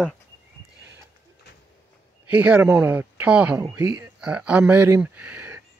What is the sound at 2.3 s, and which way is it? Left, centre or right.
Speech, centre.